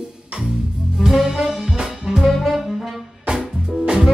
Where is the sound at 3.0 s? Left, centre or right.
Centre.